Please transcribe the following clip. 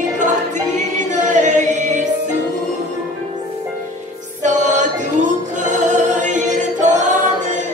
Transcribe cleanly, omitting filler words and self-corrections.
Ca tine, Iisus, să aducă iertare.